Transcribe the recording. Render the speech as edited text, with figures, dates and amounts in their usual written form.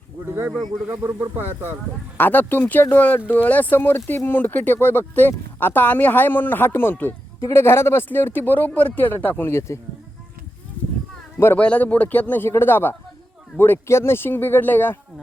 गुडघा बरोबर पायात आलता. आता तुमच्या डोळ्यासमोर ती मुंडकं टेकवाय बघते. आता आम्ही हाय म्हणून हाट म्हणतोय, तिकडे घरात बसल्यावर ती बरोबर तेडं टाकून घेते. बरं, बैलाच्या बुडक्यातनं इकडे दाबा. बुडक्यातनं शिंग बिघडलंय का?